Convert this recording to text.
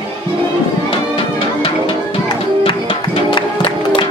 (no speech)